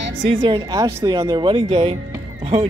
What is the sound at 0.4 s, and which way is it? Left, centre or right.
Speech, centre.